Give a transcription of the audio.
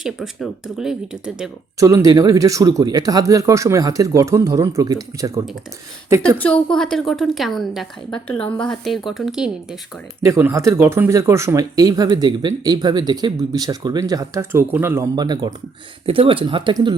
সেই প্রশ্নের উত্তরগুলো এই ভিডিওতে দেবো। চলুন দেরি না করে ভিডিও শুরু করি। একটা হাত বিচার করার সময় হাতের গঠন, ধরন, প্রকৃতি বিচার করব। দেখতে একটা চৌকো হাতের গঠন কেমন দেখায় বা একটা লম্বা হাতের গঠন কি নির্দেশ করে? দেখুন, হাতের গঠন বিচার করার সময় এইভাবে দেখবেন, এইভাবে দেখে বিশ্বাস করবেন যে হাতটা চৌকো না লম্বা না গঠন। দেখতে পাচ্ছেন হাতটা কিন্তু।